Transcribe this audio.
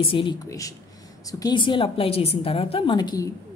KCL equation. So KCL apply చేసిన తర్వాత మనకి